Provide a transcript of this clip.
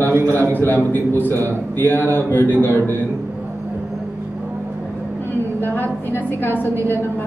Maraming maraming salamat din po sa Tiara Verde Garden. Lahat inasikaso nila ng